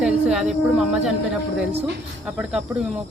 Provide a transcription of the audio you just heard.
తెలుసు, అది ఎప్పుడు మా అమ్మ చనిపోయినప్పుడు తెలుసు. అప్పటికప్పుడు మేము.